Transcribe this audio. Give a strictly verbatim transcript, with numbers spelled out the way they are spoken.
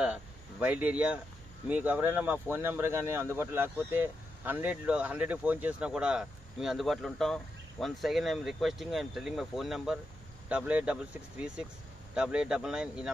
Wild area. మీకు ఎవరైనా మా ఫోన్ నెంబర్ కానీ అందుబాటులో లేకపోతే హండ్రెడ్లో హండ్రెడ్ ఫోన్ చేసినా కూడా మేము అందుబాటులో ఉంటాం. Once again I'm requesting and telling my phone number double eight double six three six double eight double nine. ఈ.